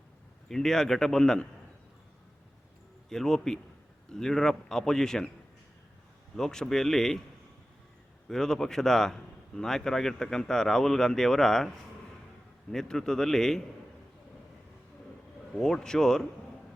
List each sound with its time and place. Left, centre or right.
0.4 s speech: centre
3.1 s speech: centre
6.3 s speech: centre
8.3 s speech: centre
12.7 s speech: centre
15.6 s speech: centre